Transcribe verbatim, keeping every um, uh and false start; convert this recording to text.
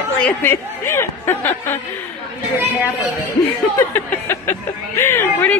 Where'd he